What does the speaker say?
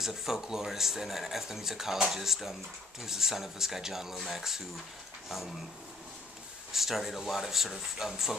A folklorist and an ethnomusicologist. He was the son of this guy John Lomax, who started a lot of sort of folk.